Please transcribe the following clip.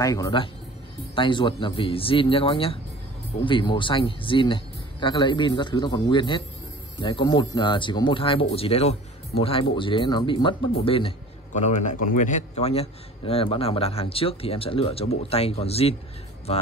Tay của nó đây, tay ruột là vỉ zin nhé các bác nhé, cũng vỉ màu xanh zin này, các cái lẫy pin các thứ nó còn nguyên hết. Đấy, có chỉ có một hai bộ gì đấy thôi, một hai bộ gì đấy nó bị mất một bên này, còn đâu này lại còn nguyên hết các bác nhé. Đây là bác nào mà đặt hàng trước thì em sẽ lựa cho bộ tay còn zin. Và.